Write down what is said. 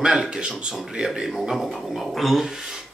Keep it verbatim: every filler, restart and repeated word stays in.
Melker som, som drev det i många, många, många år. Mm.